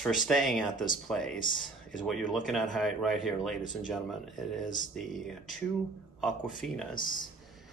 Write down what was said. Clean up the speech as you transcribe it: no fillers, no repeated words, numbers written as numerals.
For staying at this place is what you're looking at right here, ladies and gentlemen. It is the two Aquafinas.